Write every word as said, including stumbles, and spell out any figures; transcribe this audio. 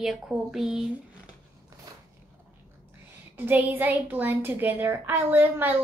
A cool bean. The days I blend together. I live my